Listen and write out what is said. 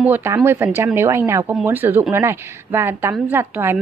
Mua 80% nếu anh nào có muốn sử dụng nó này. Và tắm giặt thoải.